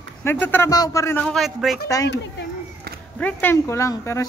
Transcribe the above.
Nagtatrabaho pa rin ako kahit break time. Break time ko lang, pero